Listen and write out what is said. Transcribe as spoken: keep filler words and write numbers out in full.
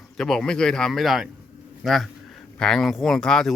จะบอกไม่เคยทำไม่ได้ นะแผงหลังโค้งหลังคาถือ